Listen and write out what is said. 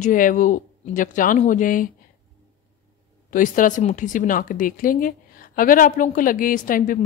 जो है वो यकजान हो जाएं तो इस तरह से मुट्ठी सी बना के देख लेंगे। अगर आप लोगों को लगे इस टाइम पे।